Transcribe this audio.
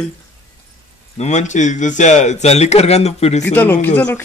No manches, o sea, salí cargando, pero quítalo, quítalo.